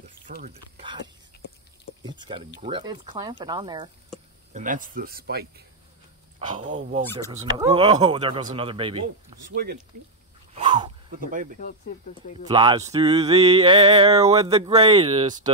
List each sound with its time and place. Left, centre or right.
0.3 s speech: right
0.8 s whispering: centre
2.0 s speech: centre
2.6 s music: centre
4.6 s speech: right
6.4 s music: centre
9.5 s speech: right
10.5 s wheeze: centre
11.1 s speech: right
12.4 s music: centre